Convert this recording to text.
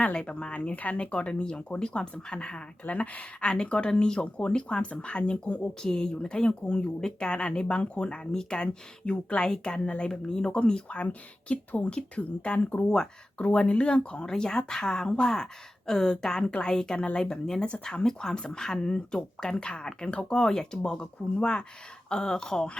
อะไรประมาณนี้นะคะในกรณีของคนที่ความสัมพันธ์ห่างกันแล้วนะในกรณีของคนที่ความสัมพันธ์ยังคงโอเคอยู่นะคะยังคงอยู่ด้วยกันในบางคนอาจมีการอยู่ไกลกันอะไรแบบนี้เราก็มีความคิดถึงการกลัวกลัวในเรื่องของระยะทางว่าการไกลกันอะไรแบบนี้น่าจะทำให้ความสัมพันธ์จบกันขาดกันเขาก็อยากจะบอกกับคุณว่า ขอให